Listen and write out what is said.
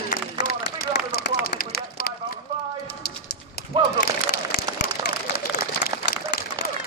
Go on, a big round of applause if we get 5 out of 5. Well done.